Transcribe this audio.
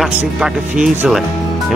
Massive bag of Fusilli.